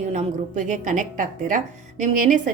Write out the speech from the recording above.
ನೀವು ನಮ್ಮ ಗ್ರೂಪಿಗೆ ಕನೆಕ್ಟ್ ಆಗ್ತೀರಾ. ನಿಮ್ಗೆ ಏನೇ.